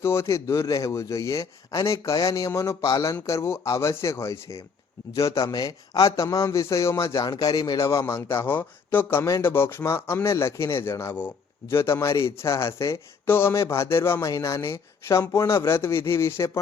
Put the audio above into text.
વસ્તુઓથી દૂર રહેવું જોઈએ અને કયા નિયમોનું પાલન કરવું આવશ્યક હોય છે. જો તમે આ તમામ વિષયોમાં જાણકારી મેળવવા માંગતા હો તો કમેન્ટ બોક્સમાં અમને લખીને જણાવો. જો તમારી ઈચ્છા હશે તો અમે ભાદરવા મહિનાની સંપૂર્ણ વ્રત વિધિ વિશે પણ.